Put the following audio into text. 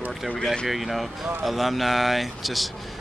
Work that we got here, you know, alumni, just